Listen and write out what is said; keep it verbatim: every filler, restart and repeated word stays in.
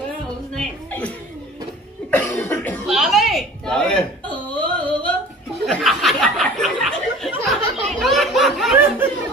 Who's next? Dale. Dale. Oh, oh, oh.